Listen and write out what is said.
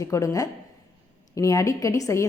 கொடுங்க. இனி அடிக்கடி செய்ய.